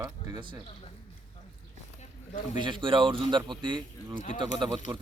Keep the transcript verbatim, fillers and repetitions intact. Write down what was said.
ঠিক আছে। বিশেষ করে অর্জুনদার প্রতি কৃতজ্ঞতা বোধ করতে।